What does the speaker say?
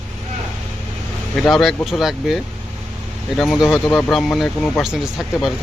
এটা আরও 1 বছর রাখবে। এটার মধ্যে হয়তো বা ব্রাহ্মণের কোনো পার্সেন্টেজ থাকতে পারে।